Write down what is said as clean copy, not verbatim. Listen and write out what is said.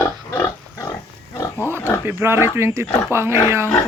Oh, atong February 22 pa ang iyang.